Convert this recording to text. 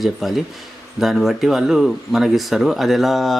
చెప్పాలి. దాన్ని బట్టి వాళ్ళు మనకి ఇస్తారు. అది ఎలా.